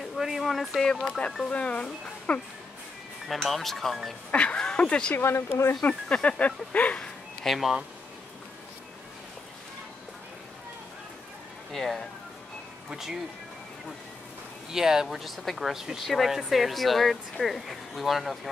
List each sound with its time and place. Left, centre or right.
0.1 s speech: centre
0.8 s speech: centre
1.5 s speech: left
3.3 s speech: centre
4.3 s speech: left
5.1 s speech: left
6.1 s speech: centre
7.4 s speech: centre
11.7 s speech: centre
12.9 s speech: centre
14.7 s speech: centre